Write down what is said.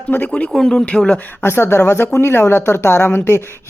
मध्ये कुणी कोंडून ठेवलं, असा दरवाजा कुणी लावला? तर तारा म्हणते.